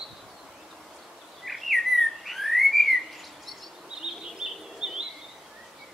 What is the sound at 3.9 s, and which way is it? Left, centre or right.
Bird, centre.